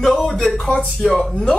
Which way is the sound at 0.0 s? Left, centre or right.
Centre.